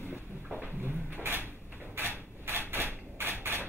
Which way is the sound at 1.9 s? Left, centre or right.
Right.